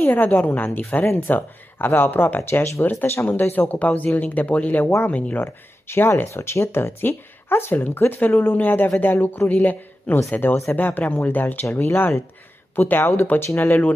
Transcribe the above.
Era doar un an diferență. Aveau aproape aceeași vârstă și amândoi se ocupau zilnic de bolile oamenilor și ale societății, astfel încât felul unuia de a vedea lucrurile nu se deosebea prea mult de al celuilalt. Puteau, după cinele.